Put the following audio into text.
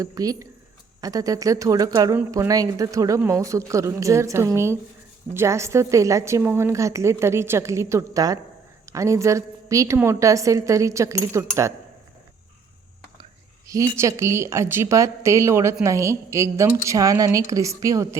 पीठ आता त्यातलं थोडं काढून पुन्हा एकदा थोडं मऊसूत करून. जर तुम्ही जास्त तेलाचे मोहन घातले तरी चकली तुटतात आणि जर पीठ मोठं असेल तरी चकली तुटतात. ही चकली अजिबात तेल ओढत नाही, एकदम छान आणि क्रिस्पी होते.